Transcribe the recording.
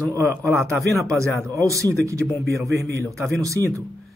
Ó lá, tá vendo, rapaziada? Ó o cinto aqui de bombeiro, o vermelho, tá vendo o cinto?